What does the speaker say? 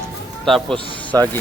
Tapos saging.